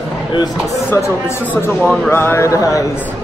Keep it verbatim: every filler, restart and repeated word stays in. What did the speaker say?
It was just such a, it's just such a long ride. It has